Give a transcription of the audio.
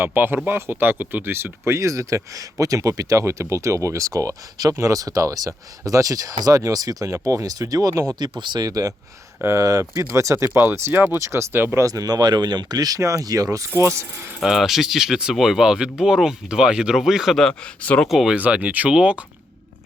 Пагорбах, отак от туди-сюди поїздити, потім попідтягуйте болти обов'язково, щоб не розхиталося. Значить, заднє освітлення повністю діодного типу все йде. Під 20 палець яблучка з Т-образним наварюванням клішня, є розкос, шестишліцевий вал відбору, два гідровихода, 40-й задній чулок.